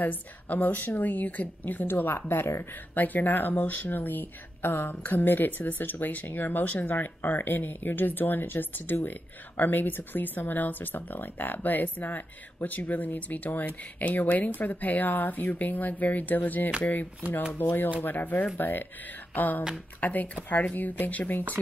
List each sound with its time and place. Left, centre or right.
0.0 s speech: left
2.9 s speech: left
17.5 s speech: left